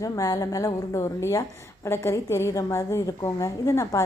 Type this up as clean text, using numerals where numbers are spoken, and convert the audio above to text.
மேலே மேலே உருண்டை உருண்டையாக வடைக்கறி தெரிகிற மாதிரி இருக்குங்க. இதை நான்.